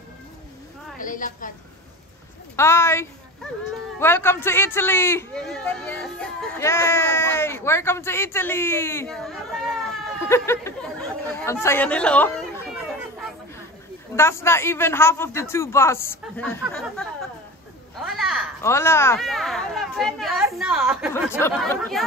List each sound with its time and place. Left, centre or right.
0.9 s a woman's voice: left
2.5 s a man's voice: centre
14.1 s a man's voice: centre